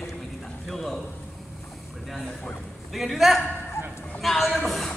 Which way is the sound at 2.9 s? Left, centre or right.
Centre.